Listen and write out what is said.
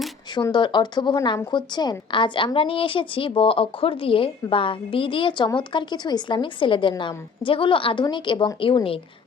সুন্দর অর্থবহ নাম খুঁজছেন? আজ আমরা নিয়ে এসেছি ব অক্ষর দিয়ে বা বি দিয়ে চমৎকার কিছু ইসলামিক ছেলেদের নাম, যেগুলো আধুনিক এবং ইউনিক।